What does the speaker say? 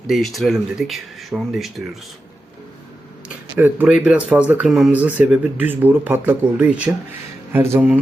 Değiştirelim dedik. Şu an değiştiriyoruz. Evet, burayı biraz fazla kırmamızın sebebi düz boru patlak olduğu için her zaman.